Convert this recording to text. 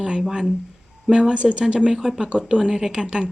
ลายๆวัน แม้ว่าเสี่ยวจ้านจะไม่ค่อยปรากฏตัวในรายการต